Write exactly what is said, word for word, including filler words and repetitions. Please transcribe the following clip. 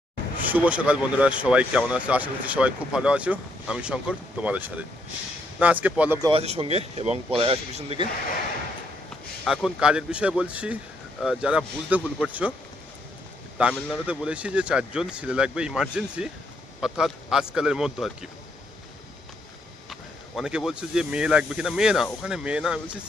শুভ সকাল বন্ধুরা, সবাই কেমন আছো? আশা করছি সবাই খুব ভালো আছো। আমি শঙ্কর তোমাদের সাথে। না, আজকে পল্লব দেওয়া আছে সঙ্গে এবং পলায় আছে পিছন দিকে। এখন কাজের বিষয়ে বলছি, যারা বুঝতে ভুল করছো, তামিলনাড়ুতে বলেছি যে চারজন ছেলে লাগবে ইমার্জেন্সি, অর্থাৎ আজকালের মধ্যে আর কি। অনেকে বলছে যে মেয়ে লাগবে কিনা, মেয়ে না, ওখানে মেয়ে না, আমি বলছি।